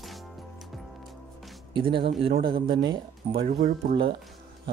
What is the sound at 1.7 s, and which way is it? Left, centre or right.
Speech, right.